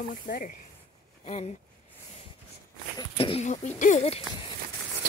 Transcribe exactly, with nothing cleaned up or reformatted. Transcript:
Much better. And what we did.